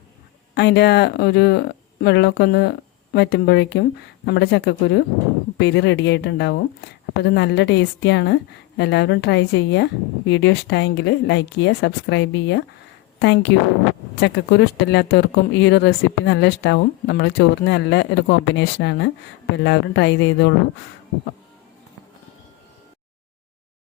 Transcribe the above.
അതിന്റെ ഒരു വെള്ളമൊക്കെ ഒന്ന് വറ്റുമ്പോഴേക്കും നമ്മുടെ ചക്കക്കുരു ഉപ്പേരി റെഡി ആയിട്ടുണ്ടാവും. അപ്പോൾ ഇത് നല്ല ടേസ്റ്റിയാണ്. എല്ലാവരും ട്രൈ ചെയ്യുക. വീഡിയോ ഇഷ്ടമായെങ്കിൽ ലൈക്ക് ചെയ്യുക, സബ്സ്ക്രൈബ് ചെയ്യുക. Thank you. ചക്കക്കുരു ഇഷ്ടമില്ലാത്തവർക്കും ഈ ഒരു റെസിപ്പി നല്ല ഇഷ്ടമാവും. നമ്മുടെ ചോറിന് നല്ല ഒരു കോമ്പിനേഷനാണ്. അപ്പോൾ എല്ലാവരും ട്രൈ ചെയ്തോളൂ.